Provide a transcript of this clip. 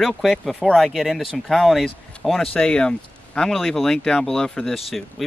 Real quick, before I get into some colonies, I want to say I'm going to leave a link down below for this suit.